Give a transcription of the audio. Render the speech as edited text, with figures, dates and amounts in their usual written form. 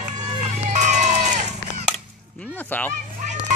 A foul.